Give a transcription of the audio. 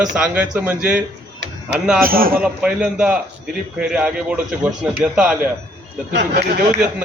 सांगायचं म्हणजे अण्णा, आज आम्हाला पहिल्यांदा दिलीप खैरे आगे बढोच्या घोषणा देता आल्या, तर तुम्ही कधी देऊ देत नाही.